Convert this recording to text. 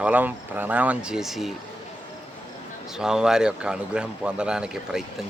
కేవలం ప్రణామం చేసి స్వామివారి యొక్క అనుగ్రహం పొందడానికి ప్రయత్నం.